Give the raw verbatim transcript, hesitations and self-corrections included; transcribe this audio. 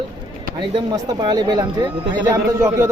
आणि एकदम मस्त पळाले बैल आमचे. आणि जे आमचा जॉकी होता.